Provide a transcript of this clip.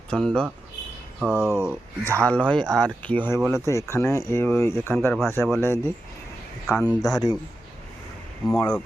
প্রচণ্ড ঝাল হয়। আর কী হয় বলো তো, এখানে এখানকার ভাষায় বলে কান্ধারি মোরগ।